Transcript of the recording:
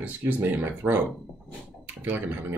Excuse me, in my throat. I feel like I'm having